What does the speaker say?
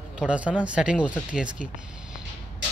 थोड़ा सा ना सेटिंग हो सकती है इसकी।